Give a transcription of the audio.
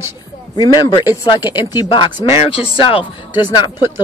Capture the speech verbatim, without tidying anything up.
Remember, it's like an empty box. Marriage itself does not put the